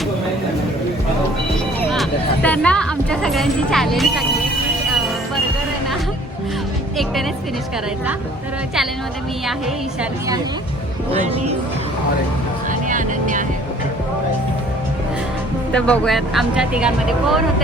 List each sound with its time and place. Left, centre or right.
1.8 s speech: centre
10.0 s a woman's voice: centre
12.9 s speech: right
15.7 s speech: centre